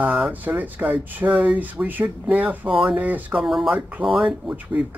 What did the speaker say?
So let's go choose. We should now find ESCOM remote client, which we've